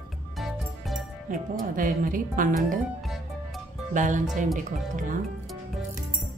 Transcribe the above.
இப்போது அதே மாதிரி 12 பேலன்ஸையும் இப்படி கோர்த்துடலாம்.